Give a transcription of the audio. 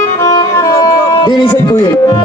தேனிசை குயில்.